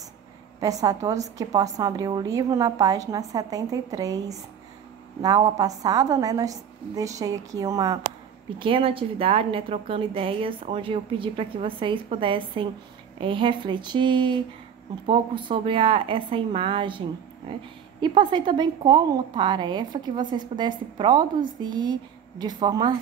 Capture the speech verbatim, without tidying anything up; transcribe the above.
Peço a todos que possam abrir o livro na página setenta e três. Na aula passada, né, nós deixei aqui uma pequena atividade, né, trocando ideias, onde eu pedi para que vocês pudessem, é, refletir um pouco sobre a, essa imagem, né? E passei também como tarefa que vocês pudessem produzir de forma